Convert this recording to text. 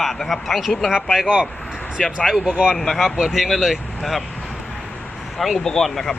าทนะครับ ทั้งชุดนะครับ ไปก็เสียบสายอุปกรณ์นะครับ เปิดเพลงได้เลยนะครับ ทั้งอุปกรณ์นะครับ